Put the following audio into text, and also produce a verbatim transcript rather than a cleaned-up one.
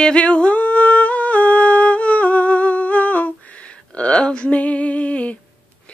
Give you all of me.